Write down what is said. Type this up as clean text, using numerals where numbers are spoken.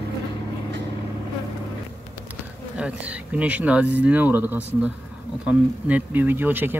Evet, güneşin de azizliğine uğradık aslında. O tam net bir video çekemiyorum.